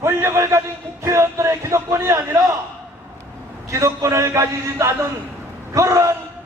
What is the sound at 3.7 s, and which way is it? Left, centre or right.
Music, right.